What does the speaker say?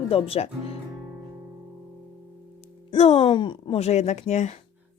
Dobrze. No, może jednak nie.